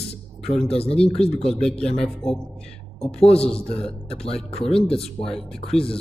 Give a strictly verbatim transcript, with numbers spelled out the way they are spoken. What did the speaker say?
Current does not increase because back E M F op opposes the applied current, that's why it decreases.